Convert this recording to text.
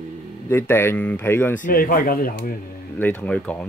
你訂被嗰陣時，咩規格都有嘅。你同佢講。